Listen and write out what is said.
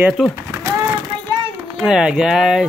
Нету? Мама, я нет. Ага.